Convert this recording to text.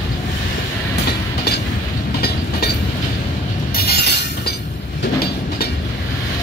(no speech)